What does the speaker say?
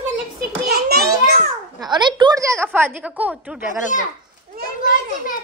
Lipstick भी है। अरे टूट जाएगा फादी का को टूट जाएगा, रख दो।